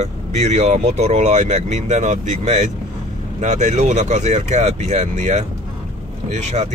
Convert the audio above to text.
bírja a motorolaj, meg minden, addig megy. Na hát egy lónak azért kell pihennie, és hát.